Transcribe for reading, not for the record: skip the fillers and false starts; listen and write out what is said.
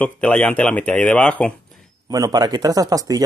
Quité la llanta y la metí ahí debajo. Bueno, para quitar estas pastillas.